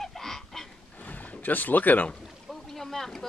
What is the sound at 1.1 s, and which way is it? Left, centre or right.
Speech, left.